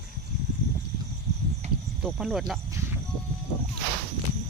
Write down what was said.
ตกมาโลดเนาะ